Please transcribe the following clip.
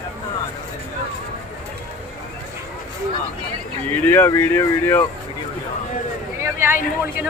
Video video video. ഞാൻ ഇന്ന്.